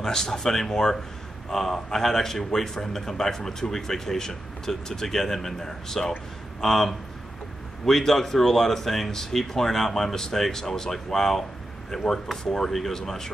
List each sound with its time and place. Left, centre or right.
0.0 s speech: centre